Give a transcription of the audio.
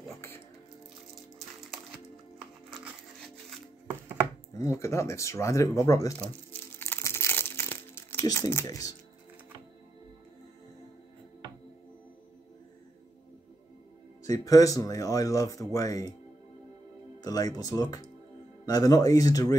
Look. Look at that, they've surrounded it with bubble wrap this time. Just in case. See, personally, I love the way the labels look. Now, they're not easy to read.